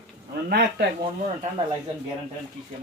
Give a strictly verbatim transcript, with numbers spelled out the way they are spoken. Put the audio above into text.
আমার নাকটা মন মনে ঠান্ডা লাগছে, গ্যারান্টি কিসে।